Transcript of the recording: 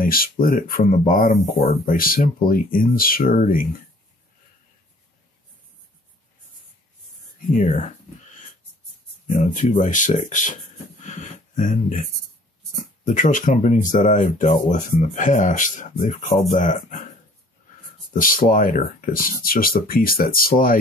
They split it from the bottom chord by simply inserting here, 2x6. And the truss companies that I've dealt with in the past, they've called that the slider, because it's just a piece that slides.